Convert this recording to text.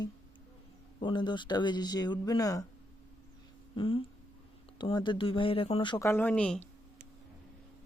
9:45 বেজেছে, উঠবে না? হুম, তোমাদের দুই ভাইয়ের এখনো সকাল হয়নি?